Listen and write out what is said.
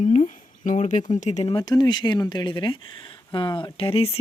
ಇನ್ನು ನೋಡಬೇಕು ಅಂತಿದ್ದೇನೆ. ಮತ್ತೊಂದು ವಿಷಯ ಏನು ಅಂತ ಹೇಳಿದರೆ, ಟೆರೇಸಿ.